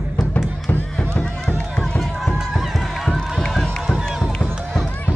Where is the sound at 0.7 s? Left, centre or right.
Left.